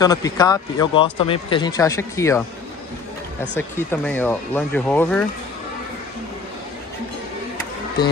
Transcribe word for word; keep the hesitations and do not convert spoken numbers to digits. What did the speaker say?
Picape, eu gosto também porque a gente acha aqui, ó. Essa aqui também, ó, Land Rover. Tem